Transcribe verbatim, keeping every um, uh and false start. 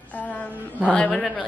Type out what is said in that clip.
Um, well, I would have been really